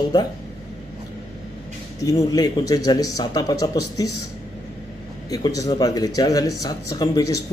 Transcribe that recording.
14, 3 उरले, 39 झाले, 7 5 35, 39 5 गेले 4 झाले, 7 सकम 42.